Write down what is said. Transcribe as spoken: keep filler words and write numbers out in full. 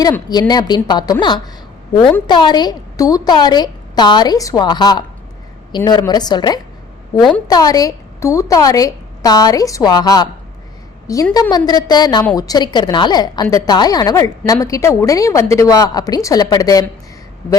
என்ன அப்படின்னு பார்த்தோம்னா, ஓம் தாரே தூ தாரே தாரே ஸ்வாஹா. இன்னொரு முறை சொல்றேன், ஓம் தாரே தூ தாரே தாரே ஸ்வாஹா. இந்த மந்திரத்தை நாம உச்சரிக்கிறதுனால அந்த தாயானவள் நம்ம கிட்ட உடனே வந்துடுவா அப்படின்னு சொல்லப்படுது.